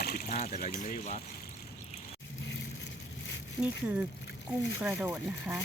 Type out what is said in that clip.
15แต่เรายังไม่ได้วัด นี่คือกุ้งกระโดดนะคะ